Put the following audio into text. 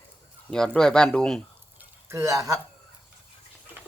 หยอดด้วยบ้านดุง เกลือครับ